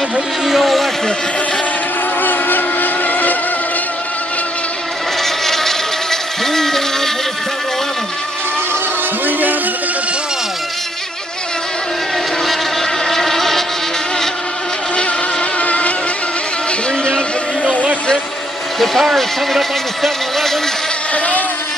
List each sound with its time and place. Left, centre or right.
0.5 s a sound: centre
2.2 s vehicle: left
5.2 s insect: centre
6.4 s a sound: centre
9.2 s music: right
13.1 s motorboat: centre
15.6 s vehicle: left
18.8 s speech: centre
21.1 s a sound: left